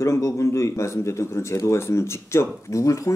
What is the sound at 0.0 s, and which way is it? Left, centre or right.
Speech, left.